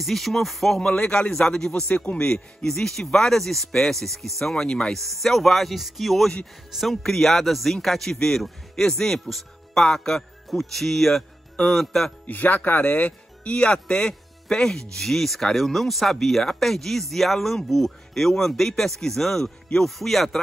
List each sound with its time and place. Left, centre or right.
0.0 s speech: centre
0.7 s a man's voice: centre
1.9 s a man's voice: left
4.9 s a man's voice: centre
12.3 s a man's voice: left; by 19.9 s centre
20.0 s speech: centre